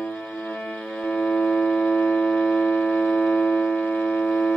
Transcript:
(no speech)